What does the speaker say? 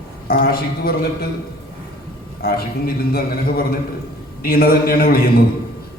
ആഷിക്ക് പറഞ്ഞിട്ട്, ആഷിക്കും മിലിന്ദും അങ്ങനെയൊക്കെ പറഞ്ഞിട്ട് ഡീന തന്നെയാണ് വിളിക്കുന്നത്.